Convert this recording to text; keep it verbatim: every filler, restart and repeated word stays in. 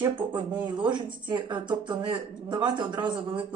По одній ложечці, тобто не давати одразу велику.